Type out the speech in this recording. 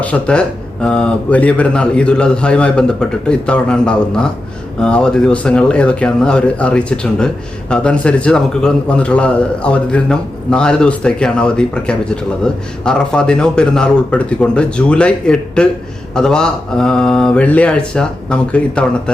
വർഷത്തെ വലിയ പെരുന്നാൾ ഈദുൽ അദ്ഹായുമായി ബന്ധപ്പെട്ടിട്ട് ഇത്തവണ ഉണ്ടാവുന്ന അവധി ദിവസങ്ങൾ ഏതൊക്കെയാണെന്ന് അവർ അറിയിച്ചിട്ടുണ്ട്. അതനുസരിച്ച് നമുക്ക് വന്നിട്ടുള്ള അവധി ദിനം 4 ദിവസത്തേക്കാണ് അവധി പ്രഖ്യാപിച്ചിട്ടുള്ളത്. അറഫ ദിനവും പെരുന്നാളും ഉൾപ്പെടുത്തിക്കൊണ്ട് ജൂലൈ 8 അഥവാ വെള്ളിയാഴ്ച നമുക്ക് ഇത്തവണത്തെ